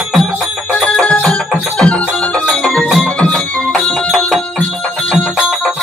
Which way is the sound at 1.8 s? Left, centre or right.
Left.